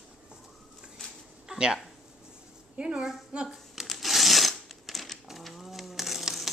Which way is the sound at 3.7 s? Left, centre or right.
Centre.